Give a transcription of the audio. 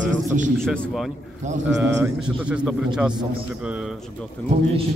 Ostatnich przesłań. I myślę, że to jest dobry czas o tym, żeby o tym mówić.